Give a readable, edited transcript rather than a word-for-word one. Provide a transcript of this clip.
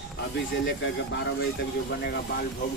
अभी से लेकर के 12 बजे तक जो बनेगा बाल भोग।